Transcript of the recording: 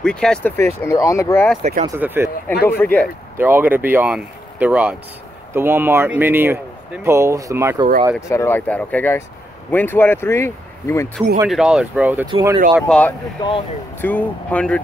We catch the fish and they're on the grass, that counts as a fish. And don't forget, they're all going to be on the rods. The Walmart mini poles, the micro rods, etc. like that, okay guys? Win 2 out of 3, you win $200, bro. The $200 pot. $200.